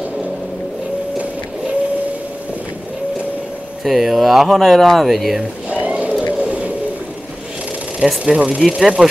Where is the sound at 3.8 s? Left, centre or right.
Centre.